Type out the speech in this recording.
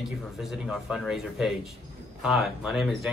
Thank you for visiting our fundraiser page. Hi, my name is James.